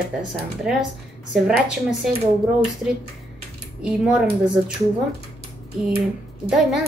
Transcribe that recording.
GTA San Andreas. Се враќаме сега у Grove Street и морам да зачувам. И да, и мене.